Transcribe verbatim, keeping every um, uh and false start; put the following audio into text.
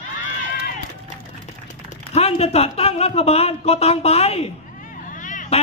ท่านจะจัดตั้งรัฐบาลก็ตั้งไป